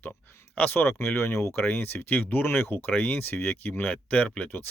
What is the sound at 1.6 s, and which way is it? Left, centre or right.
Speech, left.